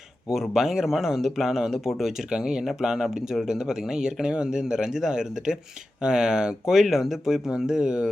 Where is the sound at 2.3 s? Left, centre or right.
Centre.